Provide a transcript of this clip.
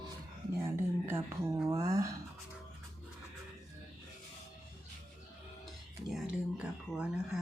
อย่าลืมกลับหัว อย่าลืมกลับหัวนะคะ